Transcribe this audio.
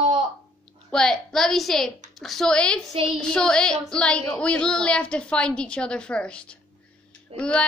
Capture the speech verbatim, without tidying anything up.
Wait, let me see. So if Say so it like we literally have to find each other first. We might.